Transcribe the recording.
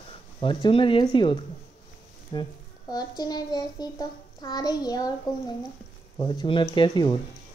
Fortuner जैसी होती है। फॉर्च्यूनर जैसी तो थार ही है और कौन है ना। फॉर्च्यूनर कैसी होती?